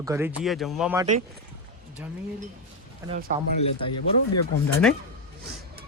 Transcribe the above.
ઘરે જઈએ જમવા માટે, જમીએ અને સામાન લેતા આવીએ, બરોબર? બે કોમ થાય નહીં.